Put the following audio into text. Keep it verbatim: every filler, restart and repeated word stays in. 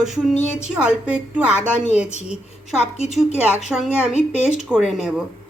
রসুন নিয়েছি, অল্প একটু আদা নিয়েছি। সব কিছুকে একসঙ্গে আমি পেস্ট করে নেব।